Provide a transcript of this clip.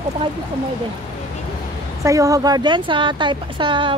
Papakita ko mo ide. Sa Yoho Garden, sa